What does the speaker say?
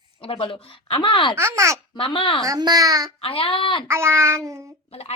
এবার বলো, আমার। আমার। মামা। মামা। আয়ান। আয়ান। বলো।